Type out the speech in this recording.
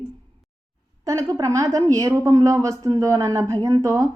తనకు ప్రమాదం ఏ రూపంలో వస్తుందోనన్న భయంతో.